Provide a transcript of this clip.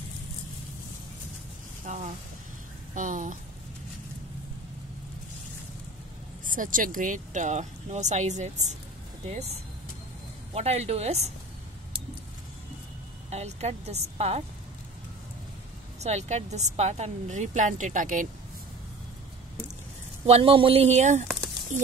Such a great no size it is. What I'll do is I'll cut this part. So I'll cut this part and replant it again. One more mooli here.